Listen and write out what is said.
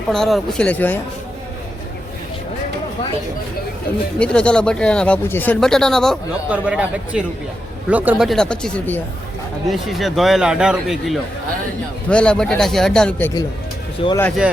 પણ હારો પૂછી લઈશું અહીંયા. મિત્રો, ચાલો બટાટાના ભાવ પૂછીએ. શેઠ, બટાટાના ભાવ? લોકર બટેટા 25 રૂપિયા. લોકર બટેટા 25 રૂપિયા. આ દેશી છે, ધોયેલા, 18 રૂપિયા કિલો. ધોયેલા બટેટા છે, 18 રૂપિયા કિલો. પછી ઓલા છે.